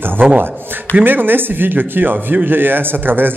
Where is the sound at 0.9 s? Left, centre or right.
Right.